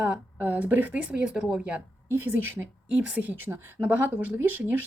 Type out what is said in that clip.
Зберегти своє здоров'я і фізичне, і психічне набагато важливіше, ніж